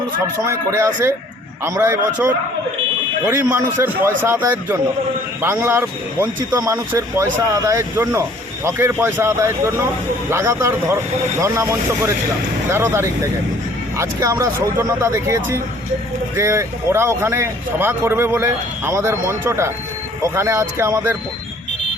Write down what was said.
সবসময় করে আসে। আমরা এবছর গরিব মানুষের পয়সা আদায়ের জন্য, বাংলার বঞ্চিত মানুষের পয়সা আদায়ের জন্য, হকের পয়সা আদায়ের জন্য লাগাতার ধর্ণা মঞ্চ করেছিলাম 13 তারিখ থেকে। আজকে আমরা সৌজন্যতা দেখিয়েছি যে ওরা ওখানে সভা করবে বলে আমাদের মঞ্চটা ওখানে আজকে আমাদের।